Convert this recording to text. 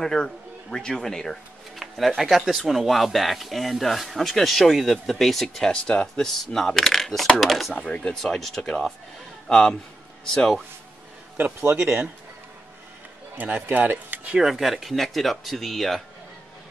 Monitor Rejuvenator. And I got this one a while back, and I'm just going to show you the basic test. This knob, is the screw on it's not very good, so I just took it off. So I'm going to plug it in, and I've got it here. I've got it connected up to the